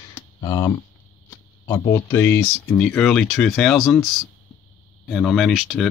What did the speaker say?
I bought these in the early 2000s and I managed to